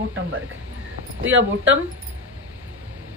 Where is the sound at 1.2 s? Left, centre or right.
Right.